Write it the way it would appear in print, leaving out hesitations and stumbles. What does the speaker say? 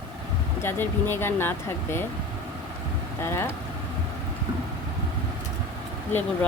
যাদের ভিনেগার না থাকবে তারা লেবুর।